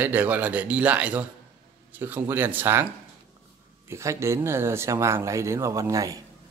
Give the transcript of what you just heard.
Để gọi là để đi lại thôi, chứ không có đèn sáng. Thì khách đến xem hàng này đến vào ban ngày.